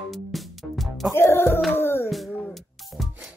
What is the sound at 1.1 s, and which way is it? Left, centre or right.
Music, left.